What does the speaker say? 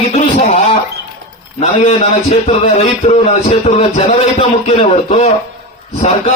ಇದ್ರೂ ಸಹ ನನಗೆ ನನ್ನ ಕ್ಷೇತ್ರದ ರೈತರು, ನನ್ನ ಕ್ಷೇತ್ರದ ಜನರಹಿತ ಮುಖ್ಯನೇ ಹೊರತು ಸರ್ಕಾರ.